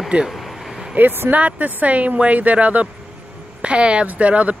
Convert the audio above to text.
Do. It's not the same way that other paths that other